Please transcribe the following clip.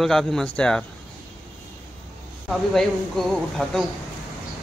काफ़ी मस्त है यार। अभी भाई उनको उठाता हूँ।